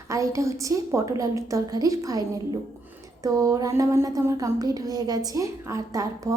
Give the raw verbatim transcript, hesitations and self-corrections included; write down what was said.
আর এটা হচ্ছে পটল আলুর তরকারির ফাইনাল লুক। তো রান্নাবান্না তো আমার কমপ্লিট হয়ে গেছে। আর তারপর।